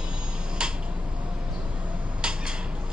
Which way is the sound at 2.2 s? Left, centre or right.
Right.